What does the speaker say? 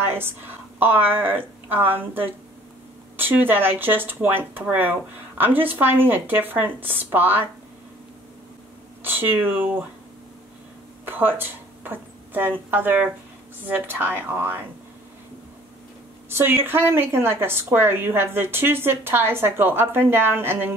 Are the two that I just went through. I'm just finding a different spot to put the other zip tie on. So you're kind of making like a square. You have the two zip ties that go up and down, and then